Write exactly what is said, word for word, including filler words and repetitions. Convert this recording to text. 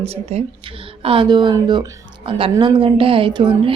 ಅನಿಸುತ್ತೆ. ಅದು ಒಂದು ಒಂದು ಹನ್ನೊಂದು ಗಂಟೆ ಆಯಿತು ಅಂದರೆ.